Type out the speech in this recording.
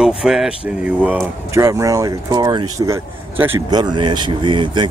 Go fast and you drive around like a car, and you still got, it's actually better than the SUV. You think.